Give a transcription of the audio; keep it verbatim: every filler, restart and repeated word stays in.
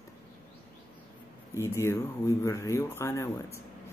يديروه ويبريو القنوات.